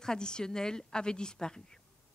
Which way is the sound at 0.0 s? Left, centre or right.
Centre.